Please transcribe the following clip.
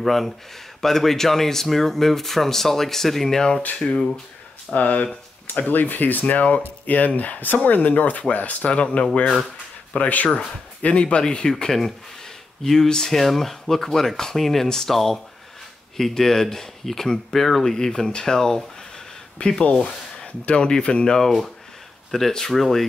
Run. By the way, Johnny's moved from Salt Lake City now to, I believe he's now in somewhere in the Northwest. I don't know where, but I sure anybody who can use him, look what a clean install he did. You can barely even tell. People don't even know that it's really